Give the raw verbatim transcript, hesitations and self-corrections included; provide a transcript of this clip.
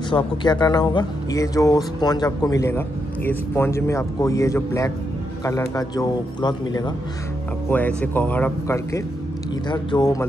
सो आपको क्या करना होगा, ये जो स्पॉन्ज आपको मिलेगा, ये स्पॉन्ज में आपको ये जो ब्लैक कलर का जो क्लॉथ मिलेगा, आपको ऐसे कवर अप करके इधर जो।